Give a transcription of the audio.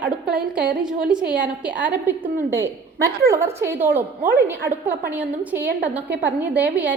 അടുക്കളയിൽ കയറി ജോലി ചെയ്യാനൊക്കെ ആരംഭിക്കുന്നുണ്ട്. മറ്റുള്ളവർ ചെയ്തോളും, മോളിനി അടുക്കള പണിയൊന്നും ചെയ്യണ്ടെന്നൊക്കെ പറഞ്ഞ് ദേവയാനി.